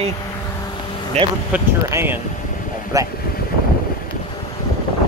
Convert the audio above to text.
Never put your hand on black.